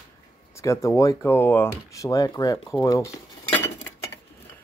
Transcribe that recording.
It's got the Wico shellac wrap coils.